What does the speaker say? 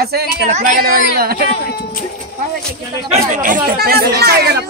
Que la plaga le va a ayudar.